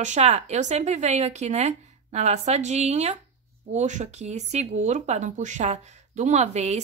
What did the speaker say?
Puxar, eu sempre venho aqui, né, na laçadinha, puxo aqui, seguro, pra não puxar de uma vez.